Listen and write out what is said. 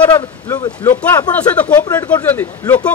ଲୋକ ଆପଣଙ୍କ ସହିତ କୋଅପରେଟ୍ କରୁଛନ୍ତି, ଲୋକ।